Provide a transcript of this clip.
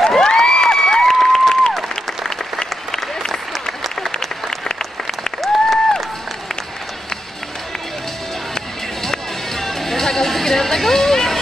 I was like, oh.